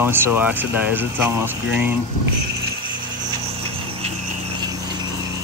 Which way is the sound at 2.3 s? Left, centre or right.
Right.